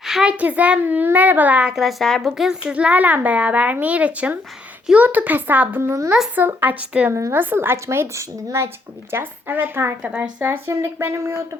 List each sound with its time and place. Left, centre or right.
0.0 s a sound: centre
0.3 s a woman's voice: centre
1.7 s a woman's voice: centre
7.1 s speech: right
10.0 s speech: centre
10.4 s speech: right